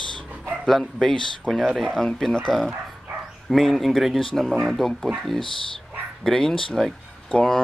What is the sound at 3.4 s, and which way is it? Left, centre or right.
Speech, centre.